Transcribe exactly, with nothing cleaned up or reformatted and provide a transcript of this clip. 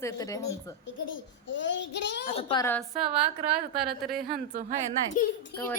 तरी ह्यांचं. इकडे इकडे. आता पर सव्वा अकरा वाजत आलं तरी ह्यांचं होय नाही. तवर.